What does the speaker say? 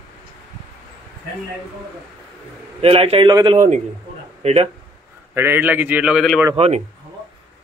ଏ light ଏଇଠି ଲଗେଇଦେଲେ ହବନି କି? ଏଇଟା ଏଇଠି ଲାଗିଛି, ଏଇଠି ଲଗେଇଦେଲେ ବଡ଼ ହବନି?